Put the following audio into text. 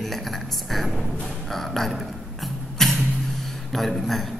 លក្ខណៈស្អាតដោយរបៀបណា។